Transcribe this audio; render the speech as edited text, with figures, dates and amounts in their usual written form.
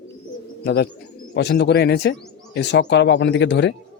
দাদা পছন্দ করে এনেছে, এর শখ করাবো আপনাদেরকে ধরে।